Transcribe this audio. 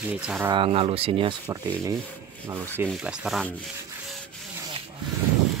Ini cara ngalusinnya seperti ini, ngalusin plesteran.